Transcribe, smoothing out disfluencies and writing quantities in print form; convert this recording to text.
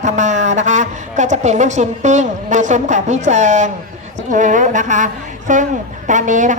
มานะคะ ก็จะเป็นลูกชิ้นปิ้งในซุ้มของพี่แจงอิ๋วนะคะ ซึ่งตอนนี้นะคะ